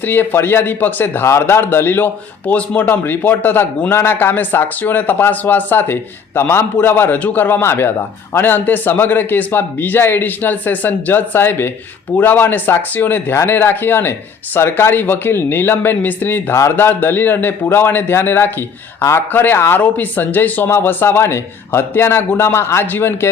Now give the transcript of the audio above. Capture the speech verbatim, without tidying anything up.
મિસ્ત્રીએ ફરિયાદી પક્ષે ધારદાર દલીલો, પોસ્ટમોર્ટમ રિપોર્ટ તથા ગુનાના કામે સાક્ષીઓને તપાસવા સાથે તમામ પુરાવા રજૂ કરવામાં આવ્યા હતા અને અંતે સમગ્ર કેસમાં બીજા એડિશનલ સેશન જજ સાહેબે પુરાવા અને સાક્ષીઓને ધ્યાને રાખી અને સરકારી વકીલ નીલમબેન મિસ્ત્રીની ધારદાર દલીલ અને પુરાવાને ધ્યાને રાખી આખરે આરોપી સંજય સોમા વસાવાને હત્યાના ગુનામાં આજીવન કેદ.